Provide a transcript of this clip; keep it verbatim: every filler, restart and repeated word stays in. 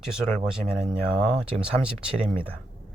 지수를 보시면은요, 지금 삼십칠입니다.